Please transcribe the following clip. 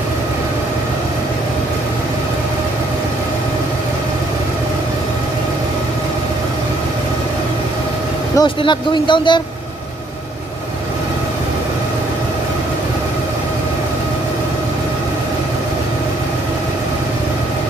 No, still not going down there.